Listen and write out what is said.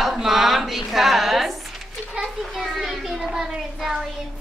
Mom because? Because he gives me peanut butter and jelly and